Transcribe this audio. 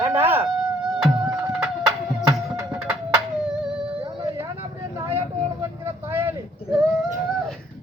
ஏண்டா? ஏன்னா அப்படியே நாயாட்டம் ஓட பண்ணிக்கிற தாயாளி.